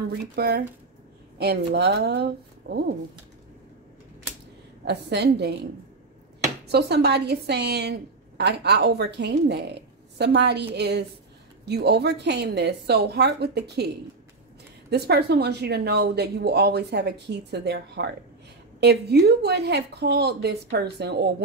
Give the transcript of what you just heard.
Reaper and love. Ooh. Ascending. So somebody is saying, I overcame that. Somebody is, you overcame this. So heart with the key. This person wants you to know that you will always have a key to their heart. If you would have called this person or